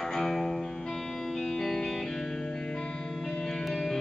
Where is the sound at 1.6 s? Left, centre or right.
Centre.